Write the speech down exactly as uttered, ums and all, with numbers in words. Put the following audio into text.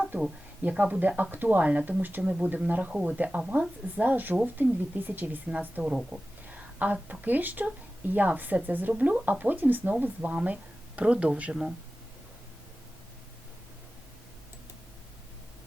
Яка буде актуальна, тому що ми будемо нараховувати аванс за жовтень дві тисячі вісімнадцятого року. А поки що я все це зроблю, а потім знову з вами продовжимо.